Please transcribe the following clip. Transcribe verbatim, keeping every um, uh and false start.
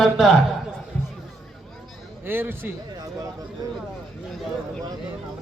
ಅಂತ. ए ऋषी.